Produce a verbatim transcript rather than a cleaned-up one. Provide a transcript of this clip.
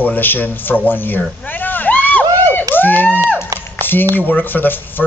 Coalition for one year. Right on. Seeing, seeing you work for the first